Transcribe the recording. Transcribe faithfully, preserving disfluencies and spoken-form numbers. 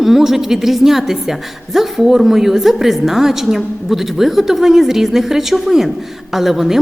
Можуть відрізнятися за формою, за призначенням, будуть виготовлені з різних речовин, але вони